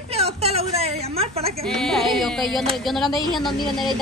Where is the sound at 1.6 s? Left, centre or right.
Centre.